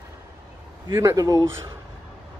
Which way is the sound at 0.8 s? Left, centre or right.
Right.